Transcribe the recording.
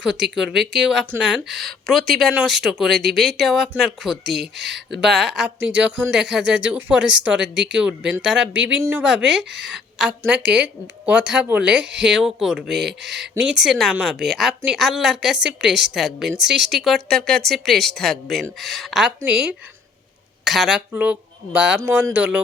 ক্ষতি করবে, কেউ আপনার প্রতিভা নষ্ট করে দিবে, এটাও আপনার ক্ষতি। বা আপনি যখন দেখা যায় যে উপরের স্তরের দিকে উঠবেন, তারা বিভিন্নভাবে আপনাকে কথা বলে হেয় করবে, নিচে নামাবে। আপনি আল্লাহর কাছে প্রেস থাকবেন, সৃষ্টিকর্তার কাছে প্রেস থাকবেন। আপনি খারাপ লোক বা মন্দ লোক।